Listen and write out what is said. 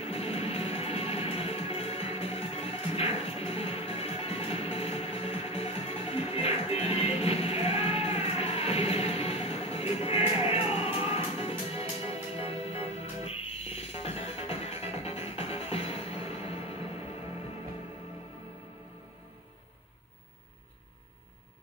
(no speech)